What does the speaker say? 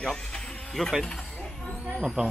Regarde, je freine. Oh, pardon.